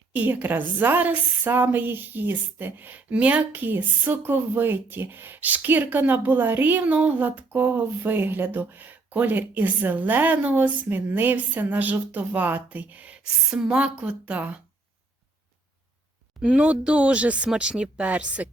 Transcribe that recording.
І якраз зараз саме їх їсти. М'які, соковиті, шкірка набула рівного гладкого вигляду. Колір із зеленого змінився на жовтуватий. Смакота! Ну, дуже смачні персики.